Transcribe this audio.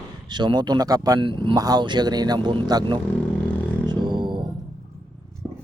So mo tong nakapan mahaw siya ganinang buntag, no. So.